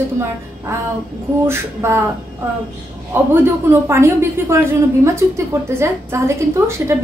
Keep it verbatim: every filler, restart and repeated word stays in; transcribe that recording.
তোমার ঘুষ বা অবৈধ কোনো পানীয় বিক্রি করার জন্য বীমা চুক্তি করতে যায়, তাহলে কিন্তু সেটা।